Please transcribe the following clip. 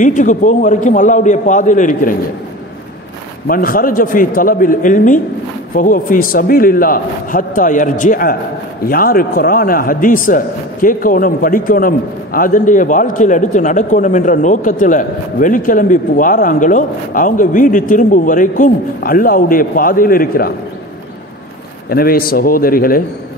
வீட்டுக்கு போகும் வரைக்கும் அல்லாஹ்வுடைய பாதையில் இருக்கிறீங்க. மன் ஹரஜ ஃபீ தலபில் இல்மி ஃபஹுவ ஃபீ சபீலில்லாஹ் ஹத்தா யர்ஜிஅ. யார் குர்ஆன ஹதீஸ கேட்கணும், படிக்கணும், அதனுடைய வாழ்க்கையில் எடுத்து நடக்கணும் என்ற நோக்கத்தில் வெளிக்கிளம்பி வாராங்களோ அவங்க வீடு திரும்பும் வரைக்கும் அல்லாஹ்வுடைய பாதையில் இருக்கிறாங்க. எனவே சகோதரிகளே,